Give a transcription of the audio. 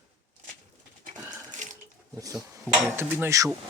Ось, я тобі знайшов.